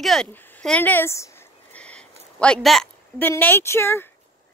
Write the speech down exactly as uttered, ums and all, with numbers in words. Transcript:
Good. And it is. Like that. The nature.